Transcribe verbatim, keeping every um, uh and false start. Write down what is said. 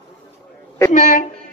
इसमें।